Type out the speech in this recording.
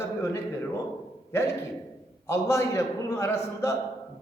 Bir örnek verir o. Der ki Allah ile kulun arasında.